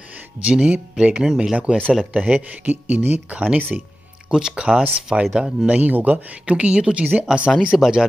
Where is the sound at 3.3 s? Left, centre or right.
Right.